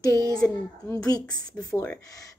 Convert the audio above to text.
days and weeks before.